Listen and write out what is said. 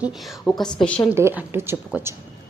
ఒక special day అంటూ చెప్పుకోవచ్చు.